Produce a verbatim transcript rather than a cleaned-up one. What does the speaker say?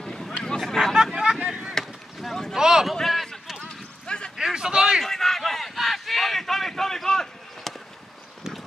Stop! Én vissza, Dani! Tomi, Tomi, Tomi, gól!